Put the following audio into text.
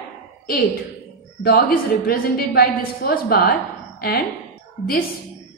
8. Dog is represented by this first bar and this